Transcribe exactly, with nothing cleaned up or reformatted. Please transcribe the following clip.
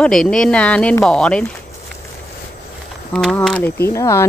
Để nên nên bỏ đây. À, để tí nữa.